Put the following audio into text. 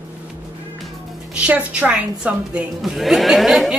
Chef trying something.